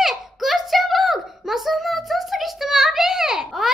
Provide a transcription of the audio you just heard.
Koş çabuk. Masanın altına sıkıştım abi.